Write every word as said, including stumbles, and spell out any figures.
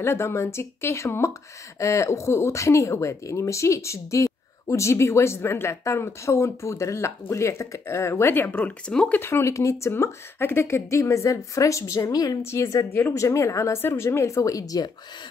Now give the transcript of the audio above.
على ضمانتي كيحمق. آه وطحنيه عواد، يعني ماشي تشديه وتجيبيه واجد من عند العطار مطحون بودر، لا، قول لي يعطيك عواد يعبروا لك تما وكيطحنوا لك نيت تما، هكذا كدية مازال fraîche بجميع الامتيازات ديالو، بجميع العناصر وبجميع الفوائد ديالو.